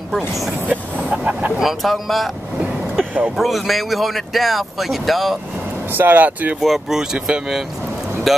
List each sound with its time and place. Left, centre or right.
0.7 s speech: right
1.6 s speech: centre
3.3 s speech: centre
5.9 s speech: right
6.6 s speech: centre
7.0 s speech: centre
8.3 s speech: centre